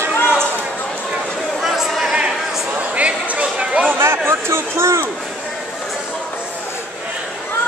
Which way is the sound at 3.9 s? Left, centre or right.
Right.